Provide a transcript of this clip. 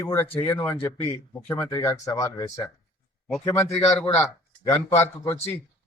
కూడా చేయను అని చెప్పి ముఖ్యమంత్రి గారికి సవాల్ వేశారు. ముఖ్యమంత్రి గారు కూడా గన్ పార్క్ వచ్చి